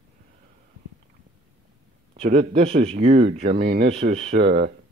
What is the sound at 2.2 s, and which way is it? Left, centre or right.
Speech, right.